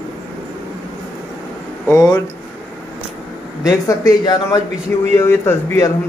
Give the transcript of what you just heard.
और देख सकते हैं जानमाज बिछी हुई है और ये तस्बीह।